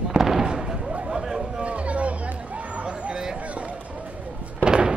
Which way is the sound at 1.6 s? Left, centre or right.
Right.